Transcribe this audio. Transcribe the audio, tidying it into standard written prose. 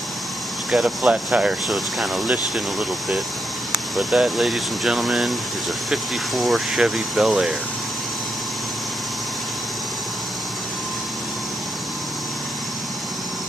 It's got a flat tire, so it's kind of listing a little bit. But that, ladies and gentlemen, is a 54 Chevy Bel Air.